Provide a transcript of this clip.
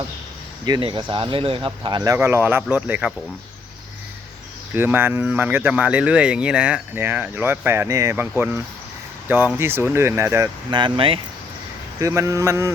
ยื่นเอกสารไว้เลยครับผ่านแล้วก็รอรับรถเลยครับผม คือมันก็จะมาเรื่อยๆอย่างนี้แหละฮะเนี่ยฮะ108นี่บางคน จองที่ศูนย์อื่นอาจจะนานไหม คือมัน